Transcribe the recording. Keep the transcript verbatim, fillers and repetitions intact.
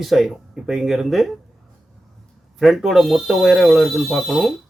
ஆயிரும். இப்போ இங்கேருந்து ஃப்ரண்ட்டோட மொத்த உயரம் எவ்வளோ இருக்குன்னு பார்க்கணும்.